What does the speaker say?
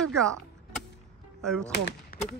بکە. ئەی بتخۆم.